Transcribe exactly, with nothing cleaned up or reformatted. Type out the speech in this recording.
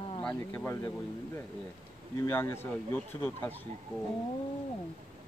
많이 개발되고 있는데, 예. 유명해서 요트도 탈 수 있고. 오.